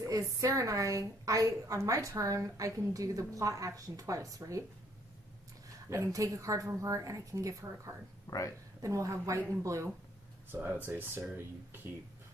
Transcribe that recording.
Is Sarah and I on my turn, I can do the plot action twice, right? I can take a card from her and I can give her a card. Right. Then we'll have white and blue. So I would say, Sarah, you keep.